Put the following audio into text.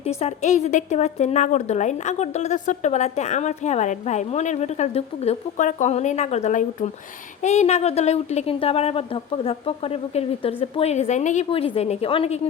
আর এই যে দেখতে পাচ্ছেন নাগরদোলায়, নাগরদোলা তো ছোট্টবেলাতে আমার ফেভারেট ভাই, মনের ভেতর খালি ধুকপুক ধুকপুক করে কখনোই নাগরদোলায় উঠুম। এই নাগরদোলায় উঠলে কিন্তু আবার আবার ধকপক ধকপক করে বুকের ভিতর যে পড়ে যায় নাকি, পড়ে যায় নাকি। অনেকে কিন্তু।